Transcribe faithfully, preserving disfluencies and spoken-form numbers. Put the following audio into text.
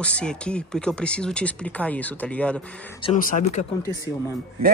Você aqui, porque eu preciso te explicar isso, tá ligado? Você não sabe o que aconteceu, mano.